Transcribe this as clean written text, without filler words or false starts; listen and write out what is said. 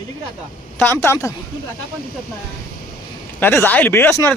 थांब थांब थांब. नाही ते जाईल, बीळ असणार.